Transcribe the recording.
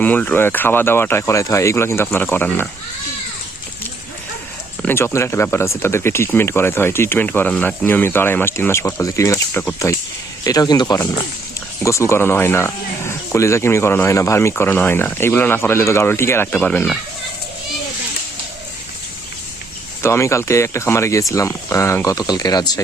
মূল খাওয়া দাওয়াটা করাইতে হয়, এগুলো কিন্তু আপনারা করান না। মানে যত্নের একটা ব্যাপার আছে, তাদেরকে ট্রিটমেন্ট করাইতে হয়, ট্রিটমেন্ট করান না। নিয়মিত 2.5 মাস 3 মাস পর পর যে কৃমিনাশকটা করতে হয়, এটাও কিন্তু করান না। গোসল করানো হয় না, কলিজা কৃমি করানো হয় না, ভার্মিক করানো হয় না। এগুলো না করালে তো গাড়ল টিকে রাখতে পারবেন না। তো আমি কালকে একটা খামারে গিয়েছিলাম, গতকালকে রাজশাহী।